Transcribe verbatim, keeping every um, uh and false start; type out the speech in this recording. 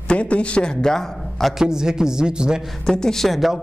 Tenta enxergar aqueles requisitos, né? Tenta enxergar.